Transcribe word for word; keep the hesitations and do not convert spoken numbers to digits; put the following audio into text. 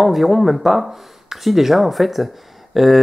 Environ, même pas. Si déjà en fait. Euh,